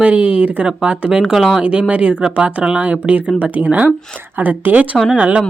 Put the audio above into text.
மாதிரி இருக்கிற வெண்கலம் இதே மாதிரி இருக்கிற பாத்திரம்லாம் எப்படி இருக்குன்னு பார்த்தீங்கன்னா, அதை தேய்ச்சோன்னே நல்லா.